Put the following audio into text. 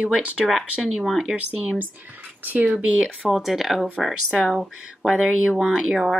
Which direction you want your seams to be folded over. So whether you want your